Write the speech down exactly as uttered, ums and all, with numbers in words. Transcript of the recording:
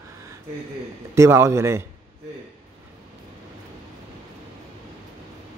对对对。对吧？我说嘞。对。